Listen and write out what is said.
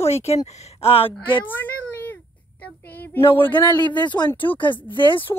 So he can get. I want to leave the baby. No, we're gonna leave this one too, because this